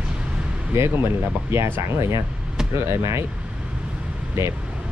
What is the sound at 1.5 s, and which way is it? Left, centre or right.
Speech, right.